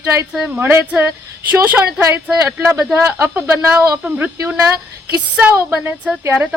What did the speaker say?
જાય છે, મળે છે, શોષણ થાય છે, આટલા બધા અપબનાવ, અપમૃત્યુના કિસ્સાઓ બને છે, ત્યારે.